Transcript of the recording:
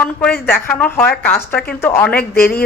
করে দেখানো হয় কাজটা কিন্তু অনেক দেরি।